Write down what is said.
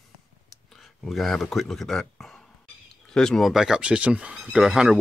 We'll go have a quick look at that. So there's my backup system. I've got a 100